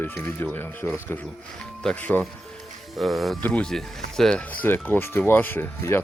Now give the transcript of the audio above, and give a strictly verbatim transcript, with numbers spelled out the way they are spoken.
Следующем відео я вам все розкажу. Так що, е, друзі, це все кошти ваші. Я